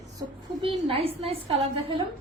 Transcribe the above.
So খুবই nice nice colour দেখালাম।